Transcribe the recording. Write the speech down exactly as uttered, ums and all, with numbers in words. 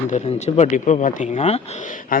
இருந்துச்சு. பட் இப்போ பார்த்தீங்கன்னா.